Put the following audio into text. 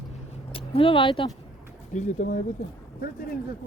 Ну, давайте. Скільки то має бути? 30 гривень за.